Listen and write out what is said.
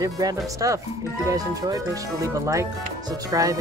Did random stuff. If you guys enjoyed, make sure to leave a like, subscribe.